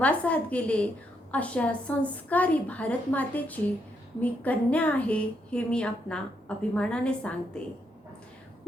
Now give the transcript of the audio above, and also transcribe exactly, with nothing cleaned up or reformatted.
प्रवासात गेले, अशा संस्कारी भारत मातेची मी कन्या आहे हे मी आपणा अभिमानाने सांगते.